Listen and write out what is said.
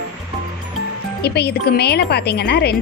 இப்போ இதுக்கு மேலே பார்த்தீங்கன்னா 2